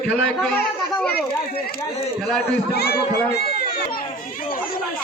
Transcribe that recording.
খেলা একটু স্টপ রাখো খেলায়।